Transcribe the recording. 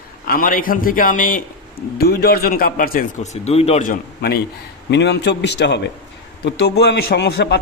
আমার এখান থেকে আমি 2 dozen coupler change করছি, 2 ডজন মানে মিনিমাম 24টা হবে। তো তবুও আমি সমস্যা।